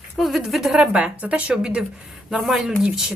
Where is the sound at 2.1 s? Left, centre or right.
Centre.